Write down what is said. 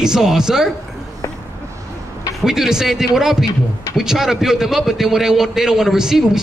Esau, sir. We do the same thing with our people. We try to build them up, but then when they don't want to receive it, we